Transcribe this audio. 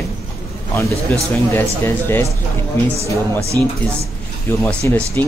On display showing dash dash dash, it means your machine resting.